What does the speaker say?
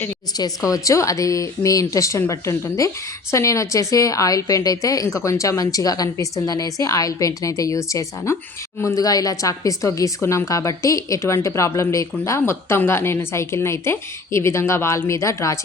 Use చేసుకోవచ్చు, అది మీ ఇంట్రెస్ట్ని బట్టి ఉంటుంది. సో నేను వచ్చేసి ఆయిల్ పెయింట్ అయితే ఇంకా కొంచెం మంచిగా కనిపిస్తుంది అనేసి ఆయిల్ పెయింట్ని అయితే యూజ్ చేశాను. ముందుగా ఇలా చాక్ పీస్తో గీసుకున్నాం కాబట్టి ఎటువంటి ప్రాబ్లం లేకుండా మొత్తంగా నేను సైకిల్ని అయితే ఈ విధంగా వాల్ మీద డ్రా.